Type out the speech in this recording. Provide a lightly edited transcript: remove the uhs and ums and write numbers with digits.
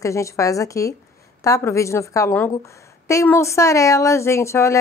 Que a gente faz aqui, tá? Pro vídeo não ficar longo. Tem mussarela, gente, olha.